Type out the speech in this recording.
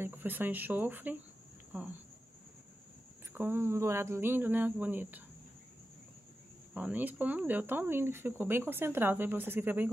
Foi só enxofre, ó. Ficou um dourado lindo, né? Que bonito. Ó, nem espuma não deu, tão lindo que ficou. Bem concentrado. Falei pra vocês que fica bem